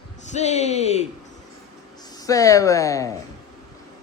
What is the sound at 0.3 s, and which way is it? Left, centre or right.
Speech, centre.